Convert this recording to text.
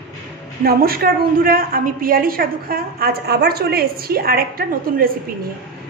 নমস্কার বন্ধুরা, আমি পিয়ালি সাধুখাঁ। আজ আবার চলে এসেছি আর একটা নতুন রেসিপি নিয়ে।